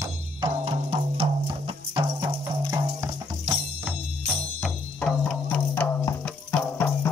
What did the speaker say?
(no speech)